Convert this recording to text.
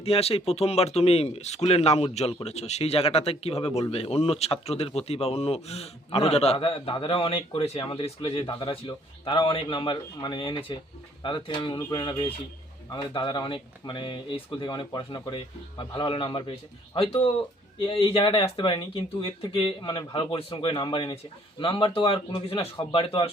ইতিহাসে এই প্রথমবার তুমি স্কুলের নাম উজ্জ্বল করেছো, সেই জায়গাটাতে কিভাবে বলবে অন্য ছাত্রদের প্রতি বা অন্য আরও না, যারা? দাদারাও অনেক করেছে। আমাদের স্কুলে যে দাদারা ছিল তারাও অনেক নাম্বার মানে এনেছে, তাদের থেকে আমি অনুপ্রেরণা পেয়েছি। আমাদের দাদারা অনেক মানে এই স্কুল থেকে অনেক পড়াশোনা করে বা ভালো ভালো নাম্বার পেয়েছে। হয়তো এই জায়গাটায় আসতে পারেনি, কিন্তু এর থেকে মানে ভালো পরিশ্রম করে নাম্বার এনেছে। নাম্বার তো আর কোনো কিছু না, সববারে তো আর।